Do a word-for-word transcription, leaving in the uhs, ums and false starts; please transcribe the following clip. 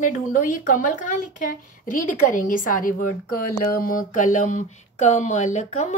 में ढूंढो ये कमल कहाँ लिखा है। रीड करेंगे सारे वर्ड, कलम, कलम, कमल, कमल।